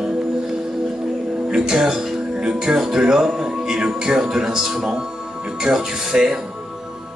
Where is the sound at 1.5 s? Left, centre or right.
Centre.